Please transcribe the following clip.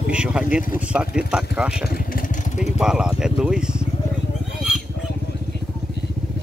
Bicho vai dentro do saco, dentro da caixa, bem embalado, é dois.